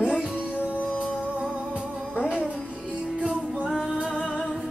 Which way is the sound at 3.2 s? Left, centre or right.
Right.